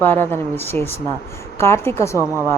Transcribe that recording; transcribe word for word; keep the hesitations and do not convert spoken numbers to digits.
దీపారాధన మిస్ చేసిన కార్తీక సోమవారం.